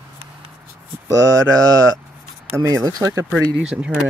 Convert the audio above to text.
But, I mean, it looks like a pretty decent turnout.